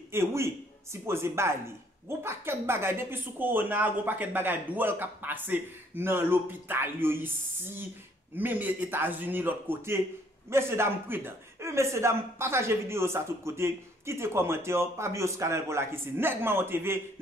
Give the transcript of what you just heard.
E wi, sipoze bay li. Gon pakèt bagay, depi sou kowona a, gon pakèt bagay dwòl k ap pase nan lopital yo isi, menm Etazini, lòt kote. Mesye dam pridan. Epi mesye dam, pataje videyo sa tout kote, kite kòmantè, pa bliye w sou kanal paw la ki se Nèg Mawon TV.